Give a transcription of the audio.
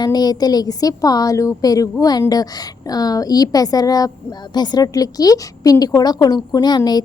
అన్నయ్య అయితే లెగిసి పాలు, పెరుగు అండ్ ఈ పెసరట్లకి పిండి కూడా కొనుక్కుని అన్నయ్య.